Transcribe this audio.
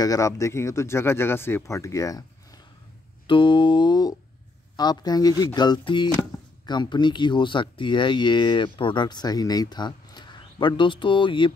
अगर आप देखेंगे तो जगह जगह से फट गया है। तो आप कहेंगे कि गलती कंपनी की हो सकती है, ये प्रोडक्ट सही नहीं था, बट दोस्तों ये